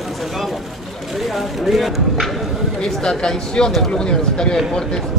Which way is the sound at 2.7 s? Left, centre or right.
Centre.